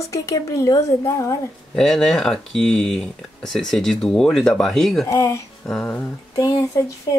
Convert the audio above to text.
Que é brilhoso, é da hora. É, né? Aqui, você diz do olho e da barriga? É. Ah. Tem essa diferença.